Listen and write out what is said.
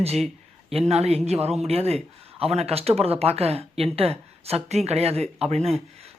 என்னால் எங்கேயும் வர முடியாது, அவனை கஷ்டப்படுறதை பார்க்க என்கிட்ட சக்தியும் கிடையாது அப்படின்னு.